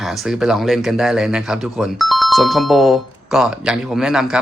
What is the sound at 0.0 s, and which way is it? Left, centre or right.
Speech, centre.